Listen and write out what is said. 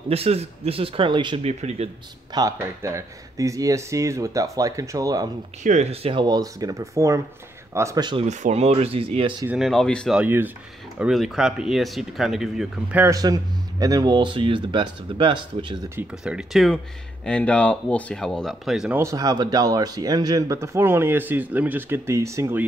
This is currently should be a pretty good pack right there. These ESCs with that flight controller, I'm curious to see how well this is going to perform, especially with 4 motors, these ESCs. And then obviously I'll use a really crappy ESC to kind of give you a comparison. And then we'll also use the best of the best, which is the Tico 32. And we'll see how well that plays. And I also have a DAL RC engine, but the 4-1 ESCs, let me just get the single